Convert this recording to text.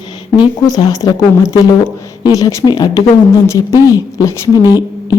నీకు సహస్రకు మధ్యలో ఈ లక్ష్మి అడ్డుగా ఉందని చెప్పి లక్ష్మిని.